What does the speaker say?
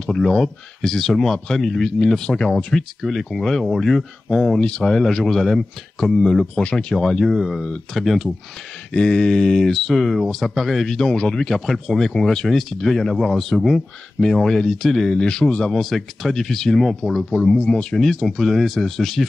De l'Europe, et c'est seulement après 1948 que les congrès auront lieu en Israël, à Jérusalem, comme le prochain qui aura lieu très bientôt. Et ça paraît évident aujourd'hui qu'après le premier congrès sioniste, il devait y en avoir un second, mais en réalité, les choses avançaient très difficilement pour le mouvement sioniste. On peut donner ce chiffre.